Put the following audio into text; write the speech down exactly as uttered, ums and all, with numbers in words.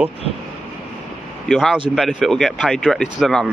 Your housing benefit will get paid directly to the landlord.